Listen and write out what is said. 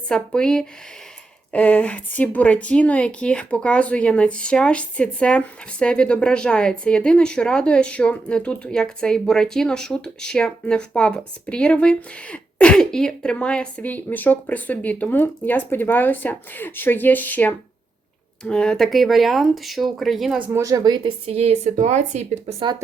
Цапи, ці буратіно, які показує на чашці, це все відображається. Єдине, що радує, що тут, як цей Буратіно, шут ще не впав з прірви і тримає свій мішок при собі. Тому я сподіваюся, що є ще такий варіант, що Україна зможе вийти з цієї ситуації, підписати.